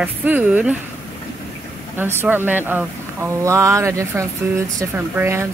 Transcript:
Our food, an assortment of a lot of different foods, different brands.